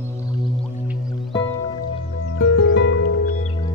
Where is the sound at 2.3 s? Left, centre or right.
Left.